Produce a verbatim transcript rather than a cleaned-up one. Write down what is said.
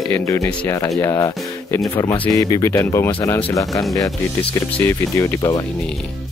Indonesia Raya. Informasi bibit dan pemesanan silahkan lihat di deskripsi video di bawah ini.